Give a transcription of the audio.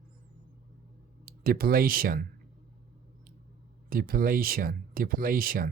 Depletion, depletion, depletion.